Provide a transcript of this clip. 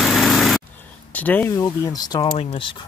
Today we will be installing this